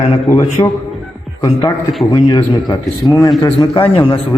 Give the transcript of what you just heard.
На кулачок, контакти повинні розмикатися. В момент розмикання у нас